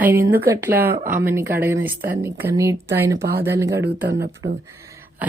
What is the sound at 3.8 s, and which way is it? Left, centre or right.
Speech, right.